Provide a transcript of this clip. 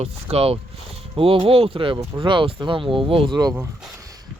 Скаут. Ловол треба, пожалуйста, вам Ловол зробимо.